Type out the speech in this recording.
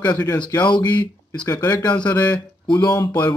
Capacitance क्या होगी? इसका करेक्ट आंसर है कूलॉम पर।